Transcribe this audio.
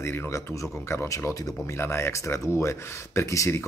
Di Rino Gattuso con Carlo Ancelotti dopo Milan-Ajax 3-2, per chi si ricorda.